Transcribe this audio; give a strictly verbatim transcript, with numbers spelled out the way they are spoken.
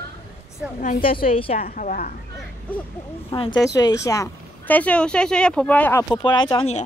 那你再睡一下，好不好？那你再睡一下，再睡，我睡睡一下，婆婆来啊，婆婆来找你。